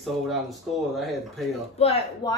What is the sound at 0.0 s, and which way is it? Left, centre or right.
Speech, centre.